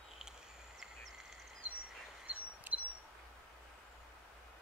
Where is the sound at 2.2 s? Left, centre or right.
Right.